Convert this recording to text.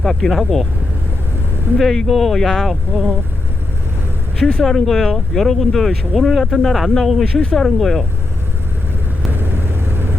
같긴 하고. 근데 이거 야, 실수하는 거예요. 여러분들 오늘 같은 날 안 나오면 실수하는 거예요.